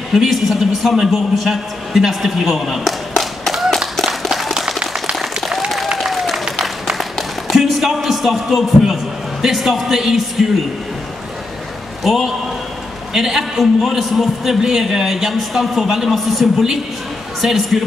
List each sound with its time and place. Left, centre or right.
0.1 s a man's voice: centre
3.9 s a sound: centre
5.2 s applause: centre
6.5 s a sound: centre
9.4 s a man's voice: centre
12.0 s a man's voice: centre